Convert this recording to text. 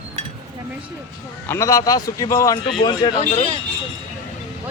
అన్నదాత సుఖీభవ అంటూ భోంచేయండి అందరూ.